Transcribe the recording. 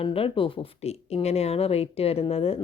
250 ഇങ്ങനെയാണ് റേറ്റ് വരുന്നത്.